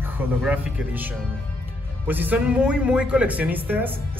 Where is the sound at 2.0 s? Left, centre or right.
Centre.